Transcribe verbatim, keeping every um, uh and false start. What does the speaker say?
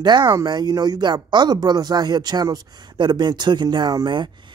Down, man. You know, you got other brothers out here channels that have been taken down, man.